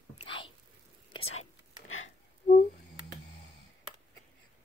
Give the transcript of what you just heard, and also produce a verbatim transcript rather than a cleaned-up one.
Hi. Guess what? Ooh.